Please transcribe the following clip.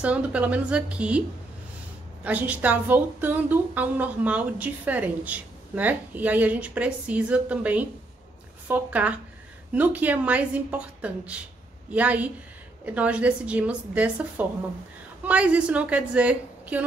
Pelo menos aqui, a gente tá voltando a um normal diferente, né? E aí a gente precisa também focar no que é mais importante. E aí nós decidimos dessa forma. Mas isso não quer dizer que eu não